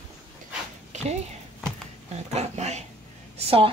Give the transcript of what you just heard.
Okay, I've got my sauce.